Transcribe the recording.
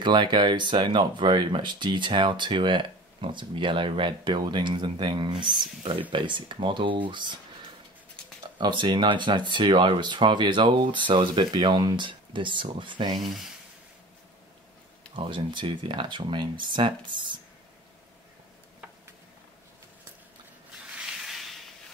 Lego, so not very much detail to it. Lots of yellow, red buildings and things, very basic models. Obviously in 1992 I was 12 years old, so I was a bit beyond this sort of thing. I was into the actual main sets.